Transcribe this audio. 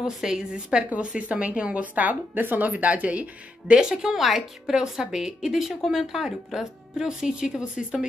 Vocês. Espero que vocês também tenham gostado dessa novidade aí. Deixa aqui um like pra eu saber e deixa um comentário pra eu sentir que vocês também